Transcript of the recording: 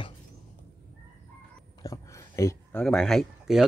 Đó. Thì đó các bạn thấy cái ớt.